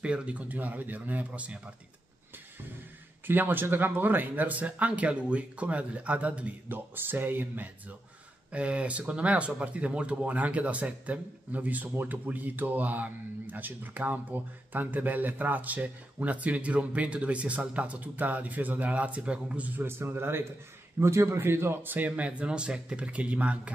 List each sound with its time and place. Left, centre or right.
0.0 s speech: right
3.3 s speech: right
7.0 s speech: right
8.5 s speech: right
19.8 s a man's voice: right
21.0 s a man's voice: right
21.4 s a man's voice: right
21.9 s speech: right
22.5 s speech: centre